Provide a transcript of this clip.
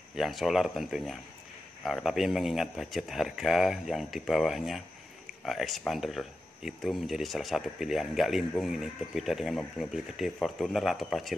Yang solar tentunya. Tapi mengingat budget harga yang di bawahnya, Xpander itu menjadi salah satu pilihan. Nggak limbung ini, berbeda dengan mobil-mobil gede Fortuner atau Pajero.